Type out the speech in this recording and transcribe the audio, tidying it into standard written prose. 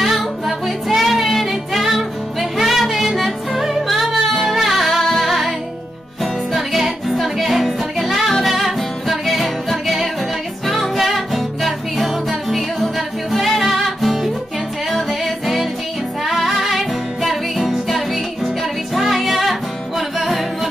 But we're tearing it down. We're having the time of our life. It's gonna get, it's gonna get, it's gonna get louder. We're gonna get, we're gonna get, we're gonna get stronger. We gotta feel, gotta feel, gotta feel better. You can tell there's energy inside. Gotta reach, gotta reach, gotta reach higher. Wanna burn, wanna.